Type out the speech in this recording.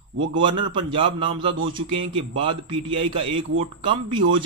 वो गवर्नर पंजाब नामजद हो चुके हैं के बाद PTI का एक वोट कम भी हो।